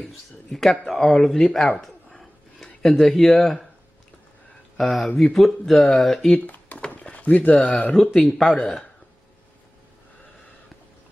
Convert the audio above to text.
We cut all of the leaf out. And here we put it with the rooting powder.